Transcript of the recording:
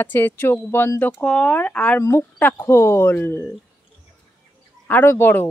আছে, চোখ বন্ধ কর আর মুখটা খোল, আরো বড়।